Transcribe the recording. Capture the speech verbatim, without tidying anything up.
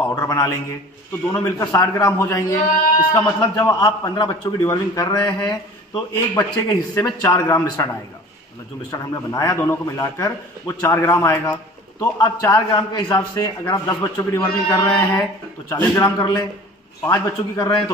Powder बना लेंगे, तो दोनों मिलकर साठ ग्राम हो जाएंगे। इसका मतलब जब आप पंद्रह बच्चों की डिवॉर्मिंग कर रहे हैं तो एक बच्चे के हिस्से में चार ग्राम मिश्रण आएगा। मतलब जो मिश्रण हमने बनाया दोनों को मिलाकर वो चार ग्राम आएगा। तो आप चार ग्राम के हिसाब से अगर आप दस बच्चों की डिवॉर्मिंग कर रहे हैं तो चालीस ग्राम कर लें, पाँच बच्चों की कर रहे हैं तो।